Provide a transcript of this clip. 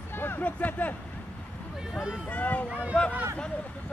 Druk zetten!